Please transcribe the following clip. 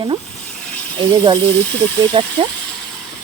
এই যে জল দিয়ে দিচ্ছি, দেখতেই পাচ্ছ।